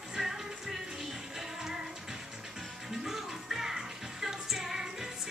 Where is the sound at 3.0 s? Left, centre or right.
Centre.